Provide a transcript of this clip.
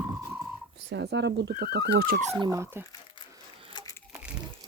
Все, зараз буду поки квочок знімати.